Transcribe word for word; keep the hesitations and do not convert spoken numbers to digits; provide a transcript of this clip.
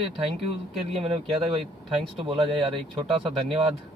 Thank you के लिए मैंने किया था भाई, thanks तो बोला जाए यार, एक छोटा सा धन्यवाद।